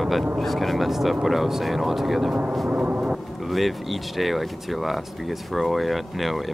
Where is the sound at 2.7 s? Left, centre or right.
Right.